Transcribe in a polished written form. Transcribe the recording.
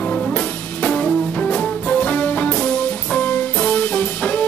(no speech)